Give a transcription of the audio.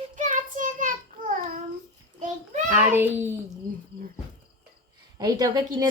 আর এইটা ওকে কিনে।